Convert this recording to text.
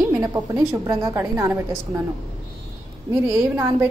మినపప్పుని శుభ్రంగా కడిగి నానబెట్టేసుకున్నాను. మీరు ఏవి.